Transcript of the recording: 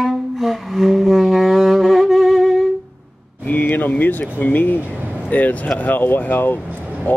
You know, music for me is how.